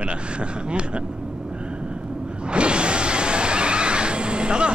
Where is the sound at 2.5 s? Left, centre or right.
Right.